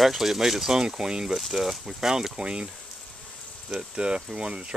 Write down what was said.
Actually, it made its own queen, but we found a queen that we wanted to try.